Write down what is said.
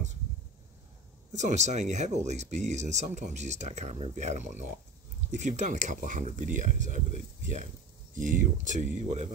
That's what I'm saying. You have all these beers, and sometimes you just can't remember if you had them or not. If you've done a couple of hundred videos over the year or 2 years, whatever.